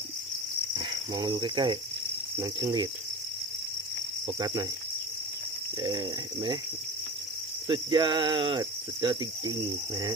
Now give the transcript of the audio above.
มองดูใกล้ๆ หนังจิ้งหรีด โฟกัสหน่อย เห็นไหม สุดยอด สุดยอดจริงๆนะฮะ